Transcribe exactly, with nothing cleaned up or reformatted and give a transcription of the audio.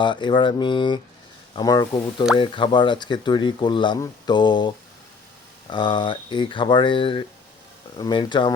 এবার আমি আমার কবুতরের খাবার আজকে তৈরি করলাম। তো এই খাবারের মেনুটা।